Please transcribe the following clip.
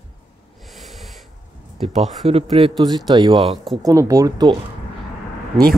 で、バッフルプレート自体は、ここのボルト2